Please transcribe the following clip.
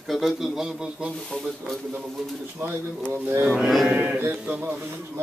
קבל תזכון ובוזכון וכל בית ישראל בדם אבוים ולשמיים אמן. יש.